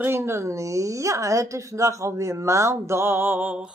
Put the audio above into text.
Vrienden, ja, het is vandaag alweer maandag.